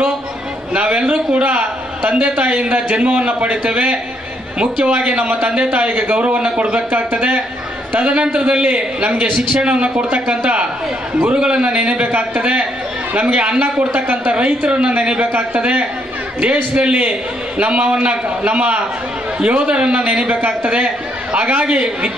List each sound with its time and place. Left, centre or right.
0.7 s a man's voice: right